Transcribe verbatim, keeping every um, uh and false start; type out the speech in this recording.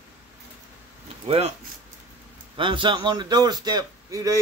Well, found something on the doorstep a few days.